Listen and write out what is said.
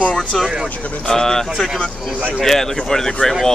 Forward to? In particular? Yeah, looking forward to the Great Wall.